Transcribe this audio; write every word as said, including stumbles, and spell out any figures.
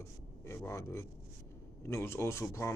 And Rhonda. And it was also promised.